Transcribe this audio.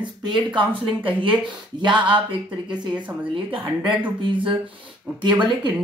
Paid counselling कहिए या आप एक तरीके से ये समझ लीजिए कि 100 रुपीज केवल एक।